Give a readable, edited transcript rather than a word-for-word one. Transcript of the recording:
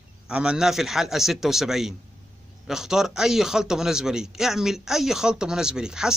عملناها في الحلقة 76. اختار اي خلطة مناسبة ليك، اعمل اي خلطة مناسبة ليك. حسب.